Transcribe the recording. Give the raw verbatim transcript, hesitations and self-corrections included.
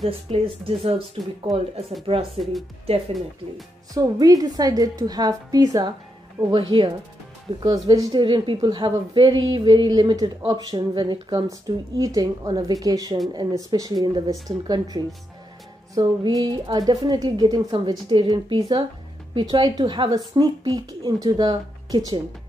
This place deserves to be called as a brasserie, definitely. So we decided to have pizza over here because vegetarian people have a very, very limited option when it comes to eating on a vacation, and especially in the Western countries. So we are definitely getting some vegetarian pizza. We tried to have a sneak peek into the kitchen.